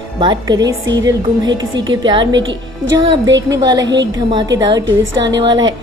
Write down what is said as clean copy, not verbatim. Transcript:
बात करें सीरियल गुम है किसी के प्यार में की, जहां आप देखने वाले हैं एक धमाकेदार ट्विस्ट आने वाला है।